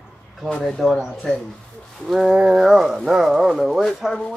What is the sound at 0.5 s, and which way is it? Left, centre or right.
Speech, centre.